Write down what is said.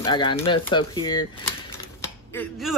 I got nuts up here. Just